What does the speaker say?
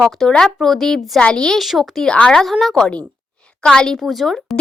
ভক্তরা প্রদীপ জ্বালিয়ে শক্তির আরাধনা করেন। কালী পুজোর।